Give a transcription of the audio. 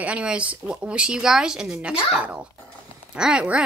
Anyways, we'll see you guys in the next battle. Alright, we're